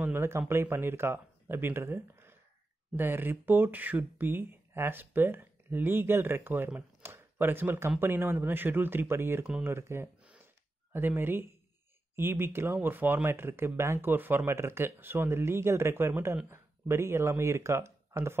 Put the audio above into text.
வந்து கம்ப்ளை பண்ணியிருக்கா அப்படின்றது. The report should be as per legal requirement. For example, கம்பெனினா வந்து பார்த்தீங்கன்னா ஷெட்யூல் 3 படி இருக்கணும்னு இருக்குது. அதேமாரி இபிக்கெலாம் ஒரு ஃபார்மேட் இருக்குது, பேங்க்கு ஒரு ஃபார்மேட் இருக்குது. ஸோ அந்த legal requirement and படி எல்லாமே இருக்கா அந்த.